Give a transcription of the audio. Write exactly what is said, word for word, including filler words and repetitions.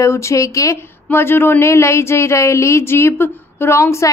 રહ્યું છે કે મજૂરોને લઈ જઈ રહેલી jeep wrong side.